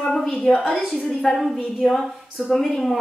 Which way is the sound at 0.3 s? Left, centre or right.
Centre.